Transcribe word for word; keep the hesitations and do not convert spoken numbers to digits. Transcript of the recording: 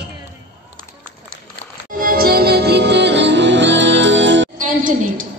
Antony.